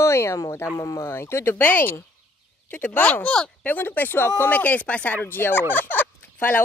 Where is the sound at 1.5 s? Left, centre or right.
Left.